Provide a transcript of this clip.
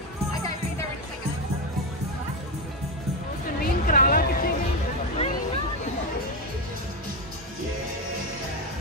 Okay, be there in a second. Tanveen Karala.